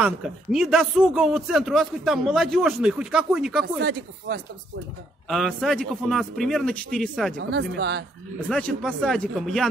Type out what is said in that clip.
Ни досугового центра, у вас хоть там молодежный, хоть какой-никакой. А садиков у вас там сколько? Садиков у нас примерно 4 садика. А у нас 2. Значит, по садикам я